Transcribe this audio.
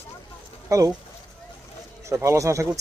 Hello, সবাই ভালো আছেন আশা করছি।